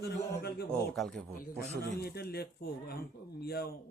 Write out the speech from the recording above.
ও কালকে ভোট, পরশু দিন। আমি এটা লিখবো এখন ইয়া।